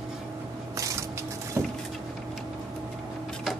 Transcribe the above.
(no speech)